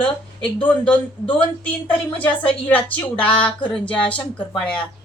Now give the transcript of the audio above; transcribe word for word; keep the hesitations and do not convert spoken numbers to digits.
एक दोन दोन दोन तीन तरी म्हणजे असं इळा चिवडा, करंजा, शंकरपाळ्या.